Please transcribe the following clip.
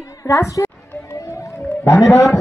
राष्ट्रिय। धन्यवाद।